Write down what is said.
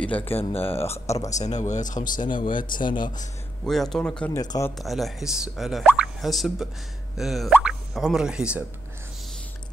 إذا كان 4 سنوات، 5 سنوات، سنة، ويعطونك النقاط على حسب عمر الحساب.